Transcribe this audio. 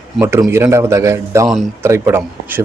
மற்றும் இரண்டாவதாக டான் திரைப்படம்.